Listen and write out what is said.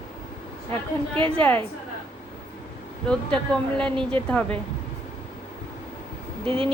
এখন কে যায়? রোদটা কমলে নিয়ে যেতে হবে। দিদি।